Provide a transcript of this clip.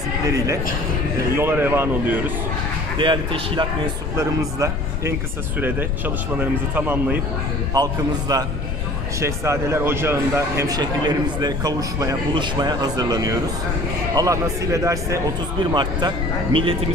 Nasipleriyle yola revan oluyoruz. Değerli teşkilat mensuplarımızla en kısa sürede çalışmalarımızı tamamlayıp halkımızla Şehzadeler Ocağı'nda hemşehrilerimizle kavuşmaya, buluşmaya hazırlanıyoruz. Allah nasip ederse 31 Mart'ta milletimiz